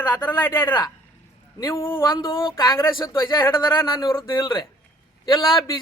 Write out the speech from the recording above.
ಅದ್ರಲ್ಲ ಅಡ್ಡಾಡ್ರ. ನೀವು ಒಂದು ಕಾಂಗ್ರೆಸ್ ಧ್ವಜ ಹಿಡಿದ್ರ ನಾನು ವಿರುದ್ಧ ಇಲ್ರಿ, ಇಲ್ಲ.